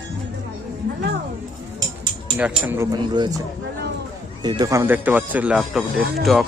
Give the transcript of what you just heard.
Induction oven রয়েছে। এই দোকানে দেখতে পাচ্ছ ল্যাপটপ, ডেস্কটপ।